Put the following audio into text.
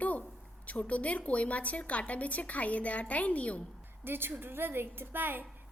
ছোটদের কই মাছের কাঁটা বেছে খাইয়ে দেওয়াটাই নিয়ম। যে ছোটরা দেখতে পায়।